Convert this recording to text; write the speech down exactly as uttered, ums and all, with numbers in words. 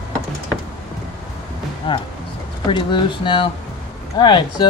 All right, so it's pretty loose now. All right, so.